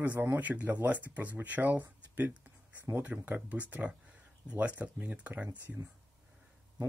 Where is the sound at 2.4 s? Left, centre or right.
Right.